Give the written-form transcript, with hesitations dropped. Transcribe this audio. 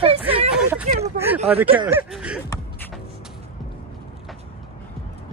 Hold the camera. Hold the camera.